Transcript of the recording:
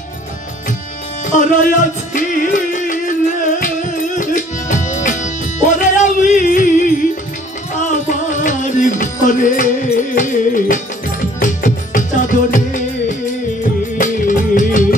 হারাইয়াছি রে, ওরে আমি আমার ঘরে চাদরে।